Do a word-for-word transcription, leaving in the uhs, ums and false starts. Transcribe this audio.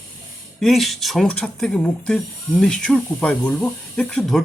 এই সমস্যার থেকে মুক্তির নিঃশুল্ক উপায় বলবো, একটু ধৈর্য।